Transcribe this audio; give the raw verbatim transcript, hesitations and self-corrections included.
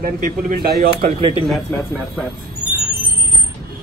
Then people will die of calculating maths, maths, maths, maths.